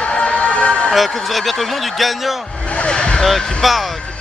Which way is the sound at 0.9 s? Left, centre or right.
Centre.